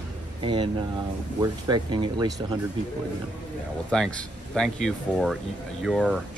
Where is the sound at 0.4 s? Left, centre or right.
Centre.